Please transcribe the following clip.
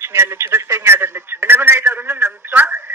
ያለችው፣ ደስተኛ አይደለችም። ለምን አይጠሩንም ነው የምትሏ።